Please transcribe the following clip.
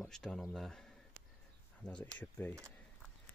Much done on there, and as it should be.